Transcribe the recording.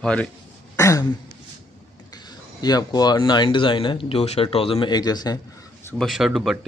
हर ये आपको 9 डिज़ाइन है जो शर्ट ट्राउज़र में एक जैसे हैं। उसके बाद शर्ट दुपट्टे।